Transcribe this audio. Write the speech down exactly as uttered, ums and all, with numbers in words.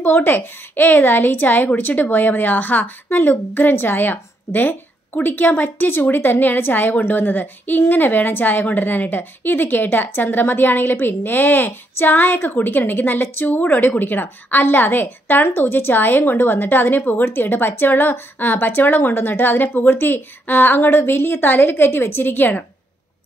പോട്ടെ, ഏതായാലും ഈ ചായ കുടിച്ചിട്ട് പോയാൽ മതി. ആഹാ, നല്ല ഉഗ്രൻ ചായ. ദേ കുടിക്കാൻ പറ്റിയ ചൂടി തന്നെയാണ് ചായ കൊണ്ടുവന്നത്. ഇങ്ങനെ വേണം ചായ കൊണ്ടുവരാനായിട്ട്. ഇത് കേട്ട ചന്ദ്രമതിയാണെങ്കിൽ പിന്നെ ചായയൊക്കെ കുടിക്കണമെങ്കിൽ നല്ല ചൂടോടെ കുടിക്കണം, അല്ലാതെ തണുത്തൂറ്റിയ ചായയും കൊണ്ട് വന്നിട്ട് അതിനെ പുകഴ്ത്തിയിട്ട് പച്ചവെള്ളം പച്ചവെള്ളം കൊണ്ടുവന്നിട്ട് അതിനെ പുകഴ്ത്തി അങ്ങോട്ട് വലിയ തലയിൽ കയറ്റി വെച്ചിരിക്കുകയാണ്.